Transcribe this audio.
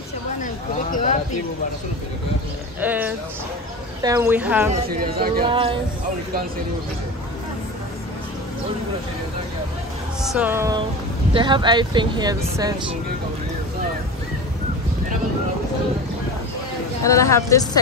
And then we have the rice. So they have everything here, the set. And then I have this.